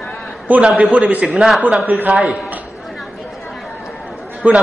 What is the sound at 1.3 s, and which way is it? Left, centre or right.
Speech, centre.